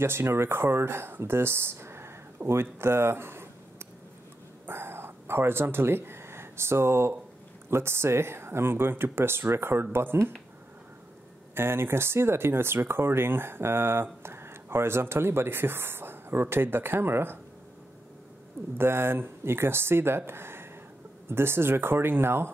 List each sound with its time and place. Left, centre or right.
0.0 s speech: right
4.6 s a sound: right
7.7 s speech: right
11.5 s speech: right
18.8 s speech: right